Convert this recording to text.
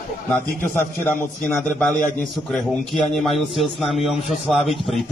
Na tí, čo sa včera mocne nadrbali a dnes sú krehunky a nemajú sil s nami omšu sláviť pri.